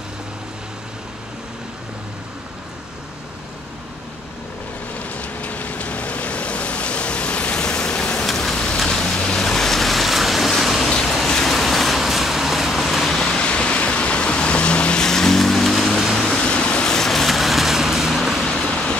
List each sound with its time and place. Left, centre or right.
4.9 s vehicle: left; by 8.3 s centre
8.3 s a sound: centre
8.8 s vehicle: centre
10.9 s a sound: centre
11.2 s vehicle: centre
13.2 s vehicle: centre
15.0 s music: centre
16.2 s a sound: centre
16.9 s vehicle: centre
18.5 s vehicle: centre